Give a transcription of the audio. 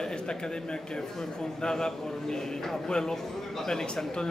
Esta academia que fue fundada por mi abuelo Félix Antonio.